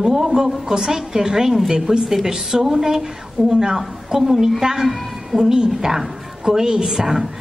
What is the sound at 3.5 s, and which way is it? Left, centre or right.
Speech, right.